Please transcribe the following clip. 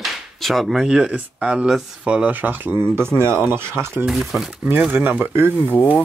Schaut mal, hier ist alles voller Schachteln. Das sind ja auch noch Schachteln, die von mir sind, aber irgendwo